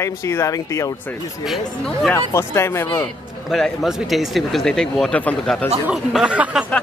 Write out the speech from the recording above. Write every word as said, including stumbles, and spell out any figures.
Time she is having tea outside. You serious? No, yeah, first time ever. But it must be tasty because they take water from the gutters. Oh my.